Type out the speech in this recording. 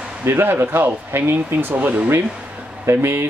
They don't have the kind of hanging things over the rim. That means